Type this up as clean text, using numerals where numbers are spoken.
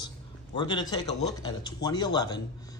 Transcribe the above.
We're going to take a look at a 2011